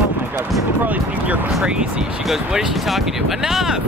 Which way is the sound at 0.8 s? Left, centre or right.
Right.